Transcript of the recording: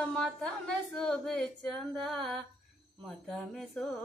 माथा में शोभे चंदा, माथा में।